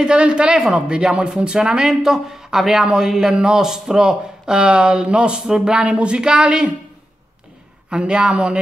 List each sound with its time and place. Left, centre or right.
0.0 s speech: centre
7.9 s speech: centre